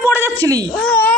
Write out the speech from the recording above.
পড়ে যাচ্ছিলি।